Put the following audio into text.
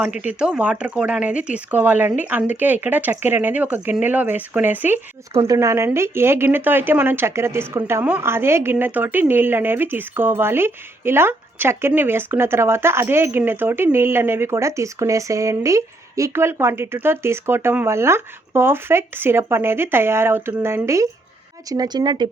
క్వాంటిటీతో water కూడా అనేది తీసుకోవాలండి. అందుకే ఇక్కడ చక్కెర అనేది ఒక గిన్నెలో వేసుకునేసి చూసుకుంటున్నానండి. ఏ గిన్నెతో అయితే మనం చక్కెర తీసుకుంటామో అదే గిన్నెతోటి నీళ్ళు అనేవి తీసుకోవాలి. ఇలా చక్కెరని వేసుకున్న తర్వాత అదే గిన్నెతోటి నీళ్ళు అనేవి కూడా తీసుకునేసేయండి. ఈక్వల్ క్వాంటిటీతో తీసుకోవటం వల్ల పర్ఫెక్ట్ సిరప్ అనేది తయారవుతుందండి. చిన్న చిన్న.